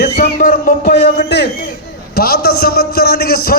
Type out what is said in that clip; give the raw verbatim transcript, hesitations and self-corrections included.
December ముప్పై ఒకటి పాత సంవత్సరానికి.